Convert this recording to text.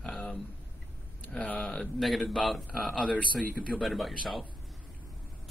negative about others so you can feel better about yourself.